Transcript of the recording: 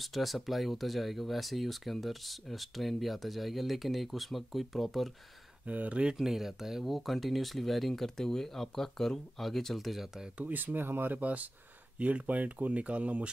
Stress apply होता जाएगा वैसे ही उसके अंदर स्ट्रेन भी आता जाएगा, लेकिन एक उसमें कोई प्रॉपर रेट नहीं रहता है, वो कंटिन्यूसली वेरिंग करते हुए आपका कर्व आगे चलते जाता है। तो इसमें हमारे पास यील्ड पॉइंट को निकालना मुश्किल।